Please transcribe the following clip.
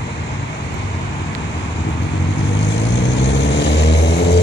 (no speech)